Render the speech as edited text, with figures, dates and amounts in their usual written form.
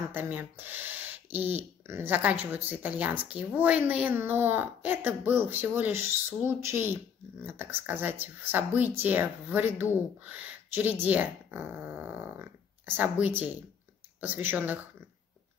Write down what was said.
И заканчиваются итальянские войны, но это был всего лишь случай, так сказать, событие в ряду, в череде событий, посвященных